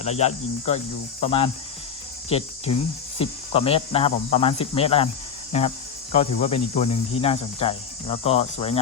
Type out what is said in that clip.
ระยะยิงก็อยู่ประมาณ 7 ถึง 10 กว่าเมตรนะครับผมประมาณ 10 เมตรแล้วกันนะครับ ก็ถือว่าเป็นอีกตัวหนึ่งที่น่าสนใจ แล้วก็สวยงาม